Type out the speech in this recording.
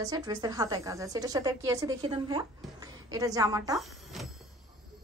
আছে, ড্রেসের হাতায় কাজ আছে। এটার সাথে আর কি আছে দেখিয়ে দেন ভাইয়া। এটা জামাটা।